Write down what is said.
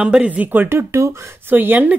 Number is equal to 2. So n.